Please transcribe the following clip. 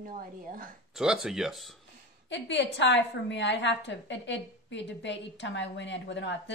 No idea. So that's a yes. It'd be a tie for me. I'd have to, it'd be a debate each time I went in whether or not